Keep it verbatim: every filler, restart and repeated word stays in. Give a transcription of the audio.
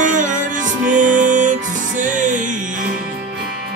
Hardest one to say.